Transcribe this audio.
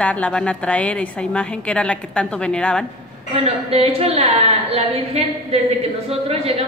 La van a traer esa imagen que era la que tanto veneraban. Bueno, de hecho la Virgen, desde que nosotros llegamos